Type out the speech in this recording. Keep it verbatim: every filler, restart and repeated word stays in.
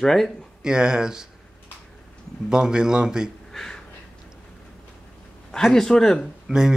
Right? Yeah, it's bumpy and lumpy. How do you sort of Made me